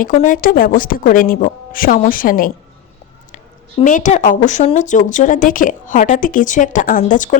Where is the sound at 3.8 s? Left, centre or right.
Left.